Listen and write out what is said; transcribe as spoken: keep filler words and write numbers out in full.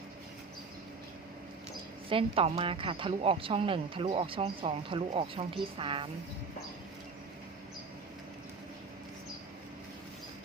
เส้นต่อมาค่ะ ทะลุออกช่องหนึ่งทะลุออกช่องสองทะลุออกช่องที่สาม